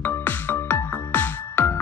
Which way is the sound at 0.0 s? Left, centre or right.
Left.